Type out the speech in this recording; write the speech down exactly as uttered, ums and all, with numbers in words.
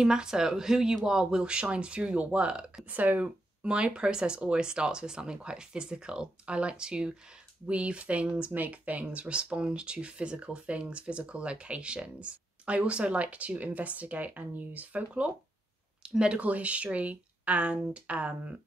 Matter. Who you are will shine through your work. So my process always starts with something quite physical. I like to weave things, make things, respond to physical things, physical locations. I also like to investigate and use folklore, medical history, and um,